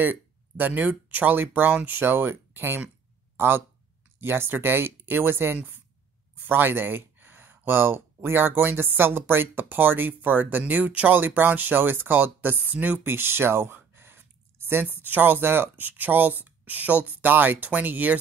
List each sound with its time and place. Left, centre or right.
0.0 s speech: right